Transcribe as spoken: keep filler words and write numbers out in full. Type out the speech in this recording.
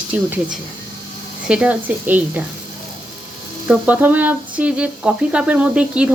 উঠেছে, সেটা হচ্ছে এইটা। তো প্রথমে ভাবছি যে কফি কাপের মধ্যে কী।